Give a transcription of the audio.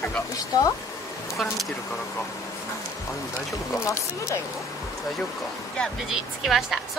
下？ここから見てるからか。あ、でも大丈夫か。まっすぐだよ。大丈夫か。じゃあ無事着きました。